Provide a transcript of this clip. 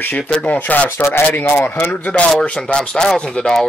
They're going to try to start adding on hundreds of dollars, sometimes thousands of dollars.